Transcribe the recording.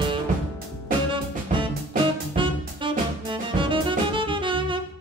(no speech)